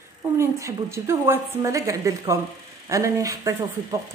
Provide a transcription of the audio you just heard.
ومنين تحبوا تجبدوه هو تسمى لا قعد لكم. أنا راني حطيته في.